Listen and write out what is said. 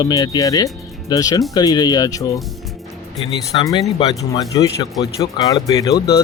તમે અત્યારે દર્શન કરી રહ્યા છો. તેની સામેની બાજુમાં જોઈ શકો છો કાળ ભૈરવ.